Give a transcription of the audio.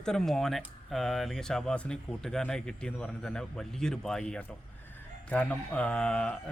ഒരു മോനെ അല്ലെങ്കിൽ ഷാബാസിന് കൂട്ടുകാരനായി കിട്ടിയെന്ന് പറഞ്ഞ് തന്നെ വലിയൊരു ഭാഗ്യം കേട്ടോ. കാരണം.